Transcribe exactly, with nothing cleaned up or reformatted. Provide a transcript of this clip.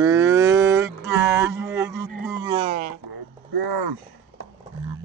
Catch बघितली का? शाबाश.